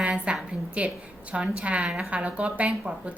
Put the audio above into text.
3-7 ช้อนชานะคะ แล้วก็แป้งปลอดโปร